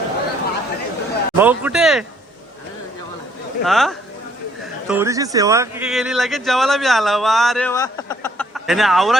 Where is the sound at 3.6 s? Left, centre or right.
Centre.